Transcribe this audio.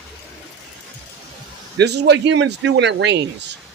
This is what humans do when it rains.